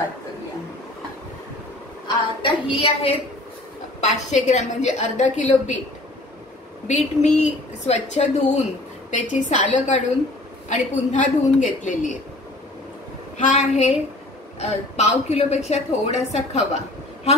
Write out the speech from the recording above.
करूया. आता ही आहेत 500 ग्रॅम म्हणजे अर्धा kilo bit. Bit मी स्वच्छ धुवून त्याची सालं काढून आणि पुन्हा धुवून घेतलेली आहे. हा आहे पाव किलोपेक्षा थोडासा खवा. हा.